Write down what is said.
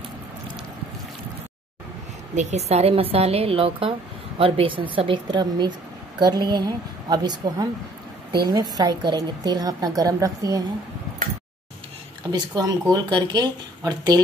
देखिए सारे मसाले, लौका और बेसन सब एक तरफ मिक्स कर लिए हैं। अब इसको हम तेल में फ्राई करेंगे। तेल हम अपना गरम रख दिए हैं। अब इसको हम गोल करके और तेल।